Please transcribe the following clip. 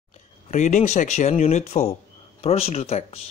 Reading section Unit 4. Browse the text.